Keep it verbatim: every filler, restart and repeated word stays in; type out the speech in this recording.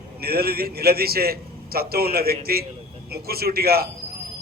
నిలదీ నిలదీసే తత్వం ఉన్న వ్యక్తి, ముక్కుసూటిగా.